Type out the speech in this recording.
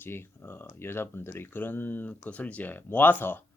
여자분들의 그런 것을 이제 모아서.